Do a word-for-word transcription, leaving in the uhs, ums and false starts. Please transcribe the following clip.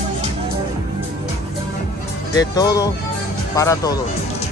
De todo para todos.